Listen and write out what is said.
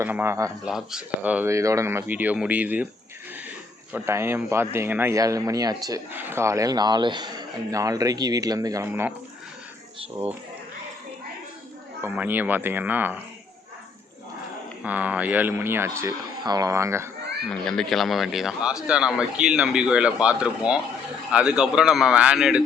நம்ம பிளாக்ஸ், அதாவது இதோட நம்ம வீடியோ முடியுது. இப்போ டைம் பார்த்தீங்கன்னா 7 மணி ஆச்சு. காலையில் 4, 4:30க்கு வீட்டிலேருந்து கிளம்புனோம். ஸோ இப்போ மணியை பார்த்தீங்கன்னா 7 மணி ஆச்சு. அவ்வளோதாங்க, நம்ம இங்கேருந்து கிளம்ப வேண்டியதான். லாஸ்ட்டாக நம்ம கீழ் நம்பி கோயிலை பார்த்துருப்போம். அதுக்கப்புறம் நம்ம வேன் எடுத்து.